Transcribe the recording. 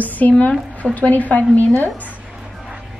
Simmer for 25 minutes.